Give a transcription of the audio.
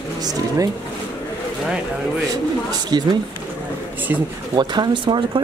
Excuse me? All right, now we wait. Excuse me? Excuse me. What time is tomorrow's appointment?